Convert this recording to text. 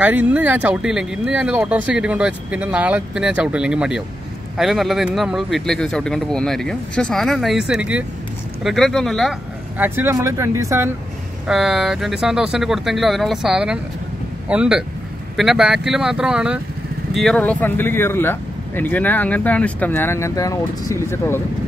കാര്യം ഇന്ന് ഞാൻ ചവിട്ടിയില്ലെങ്കിൽ, ഇന്ന് ഞാനിത് ഓട്ടോറിക്ഷ കയറ്റിക്കൊണ്ട് വെച്ച് പിന്നെ നാളെ പിന്നെ ഞാൻ ചവിട്ടില്ലെങ്കിൽ മടിയാവും. അതിൽ നല്ലത് ഇന്ന് നമ്മൾ വീട്ടിലേക്ക് ഇത് ചവിട്ടിക്കൊണ്ട് പോകുന്നതായിരിക്കും. പക്ഷേ സാധനം നൈസ്, എനിക്ക് റിഗ്രറ്റ് ഒന്നുമില്ല. ആക്ച്വലി നമ്മൾ 27,000 കൊടുത്തെങ്കിലും അതിനുള്ള സാധനം ഉണ്ട്. പിന്നെ ബാക്കിൽ മാത്രമാണ് ഗിയറുള്ളൂ, ഫ്രണ്ടിൽ ഗിയറില്ല. എനിക്ക് പിന്നെ അങ്ങനത്തെയാണ് ഇഷ്ടം, ഞാൻ അങ്ങനത്തെയാണ് ഓടിച്ച് ശീലിച്ചിട്ടുള്ളത്.